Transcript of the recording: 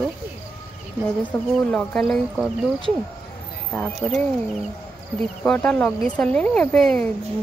ମୁଁ ଏବେ ସବୁ ଲଗାଲଗି କରିଦେଉଛି। ତାପରେ ଦୀପଟା ଲଗେଇ ସାରିଲିଣି ଏବେ।